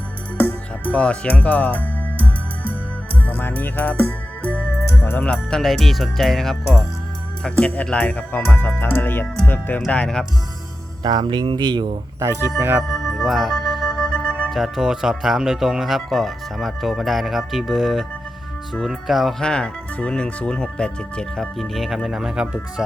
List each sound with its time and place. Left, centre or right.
0.3 s music: left
0.9 s speech: centre
3.2 s speech: left
4.9 s music: left
5.5 s speech: centre
7.4 s speech: centre
9.9 s speech: centre
11.0 s speech: right
12.2 s speech: right
12.9 s organ: centre
14.5 s speech: centre
19.4 s speech: centre